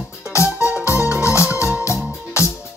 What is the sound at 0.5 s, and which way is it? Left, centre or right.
Music, right.